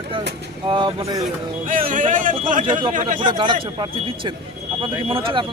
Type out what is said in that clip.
মানে প্রথম যেহেতু আপনারা ভোটে দাঁড়াচ্ছেন, প্রার্থী দিচ্ছেন, আপনাদের কি মনে হচ্ছে?